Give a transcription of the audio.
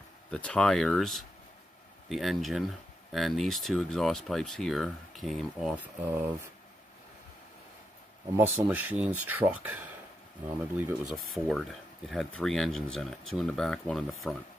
The tires, the engine, and these two exhaust pipes here came off of a Muscle Machines truck. I believe it was a Ford. It had three engines in it, two in the back, one in the front.